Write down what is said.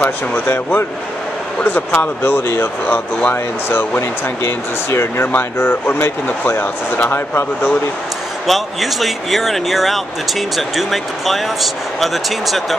Question with that, what is the probability of the Lions winning 10 games this year in your mind, or making the playoffs? Is it a high probability? Well, usually year in and year out, the teams that do make the playoffs are the teams that